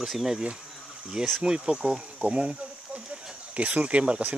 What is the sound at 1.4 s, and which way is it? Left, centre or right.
Speech, centre.